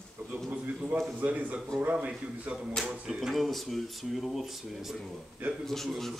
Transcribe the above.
Тобто прозвітувати взагалі за програми, які в 2010 році. Припинили свою роботу, своє існування. Я підготую.